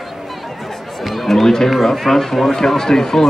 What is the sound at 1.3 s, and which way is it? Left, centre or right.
Speech, centre.